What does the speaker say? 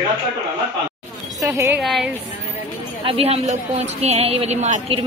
सो hey guys, अभी हम लोग पहुंच गए हैं ये वाली मार्केट।